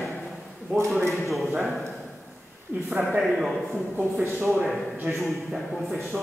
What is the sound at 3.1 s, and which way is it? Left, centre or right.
Speech, centre.